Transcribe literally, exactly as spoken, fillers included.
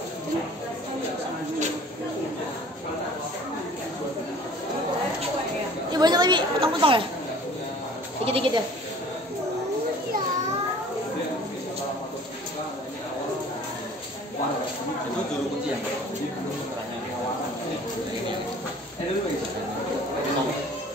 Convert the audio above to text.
Ini banyak tapi potong-potong ya? Dikit-dikit ya? Itu juru kunci yang. Jadi.